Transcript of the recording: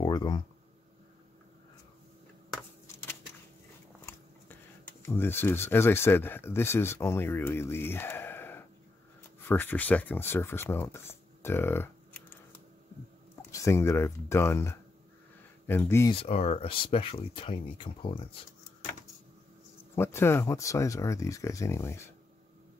For them. This is, as I said, this is only really the first or second surface mount thing that I've done. And these are especially tiny components. What size are these guys anyways?